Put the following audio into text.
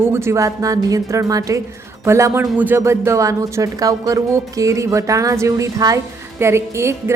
ફૂગ જીવાતના નિયંત્રણ માટે ભલામણ મુજબ જ દવાનો છંટકાવ કરવો. કેરી વટાણા જેવડી થાય ત્યારે 1